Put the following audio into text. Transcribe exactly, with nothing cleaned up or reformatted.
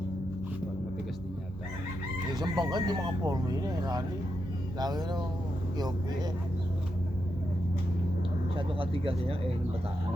Parang matigas din yata. Eh, isang bangka, hindi makaporma yun eh, Rani. Lagi ng K O P eh. Masyado katigas niya eh, ng bataan.